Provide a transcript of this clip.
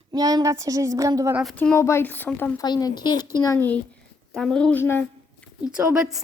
Miałem rację, że jest brandowana w T-Mobile, są tam fajne gierki na niej, tam różne. I co obecnie?